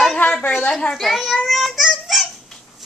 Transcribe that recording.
Let Harper, let Harper.